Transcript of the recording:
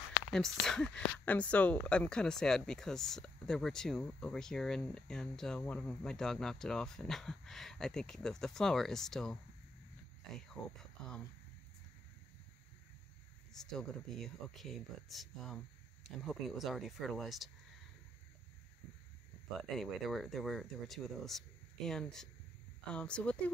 I'm kind of sad because there were two over here, and one of them, my dog knocked it off, and I think the flower is still, I hope, still going to be okay, but I'm hoping it was already fertilized. But anyway, there were two of those, and so what they